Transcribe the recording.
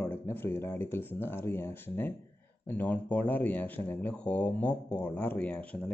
പ്രോഡക്റ്റിനെ free radicals എന്ന് ആ റിയാക്ഷനെ non polar reaction അല്ലെങ്കിൽ homo polar reaction എന്നുള്ള.